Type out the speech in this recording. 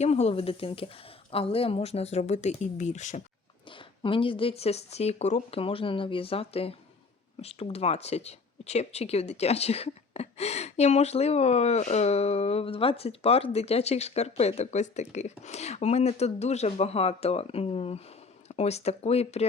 Голови дитинки, але можна зробити і більше. Мені здається, з цієї коробки можна нав'язати штук 20 чепчиків дитячих. І, можливо, в 20 пар дитячих шкарпеток ось таких. У мене тут дуже багато ось такої пряжі.